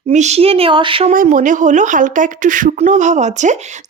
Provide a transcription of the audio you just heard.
মিশিয়ে নেওয়ার সময় মনে হলো হালকা একটু শুকনো ভাব আছে।